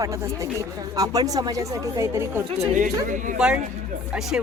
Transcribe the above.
वाटत असतं की आपण समाजासाठी काहीतरी करतोय, पण.